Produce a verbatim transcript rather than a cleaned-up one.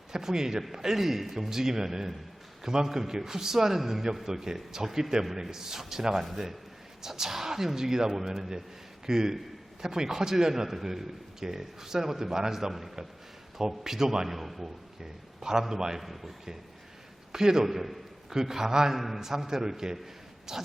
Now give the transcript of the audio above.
태풍이 이제 빨리 이렇게 움직이면은 그만큼 이렇게 흡수하는 능력도 이렇게 적기 때문에 이렇게 쑥 지나가는데, 천천히 움직이다 보면은 이제 그 태풍이 커지려는 어떤 그 이렇게 흡수하는 것들이 많아지다 보니까 더 비도 많이 오고 이렇게 바람도 많이 불고 이렇게 피해도 이렇게 그 강한 상태로 이렇게.